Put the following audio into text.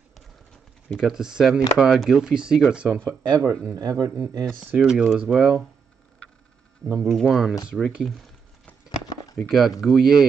We got the 75 Gylfi Sigurdsson for Everton. Everton is serial as well. Number 1 is Ricky. We got Gouye.